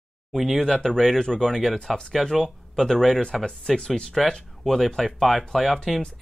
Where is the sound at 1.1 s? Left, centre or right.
Centre.